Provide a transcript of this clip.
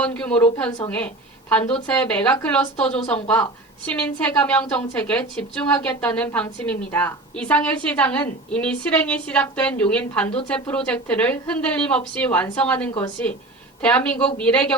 원 규모로 편성해 반도체 메가클러스터 조성과 시민 체감형 정책에 집중하겠다는 방침입니다. 이상일 시장은 이미 실행이 시작된 용인 반도체 프로젝트를 흔들림 없이 완성하는 것이 대한민국 미래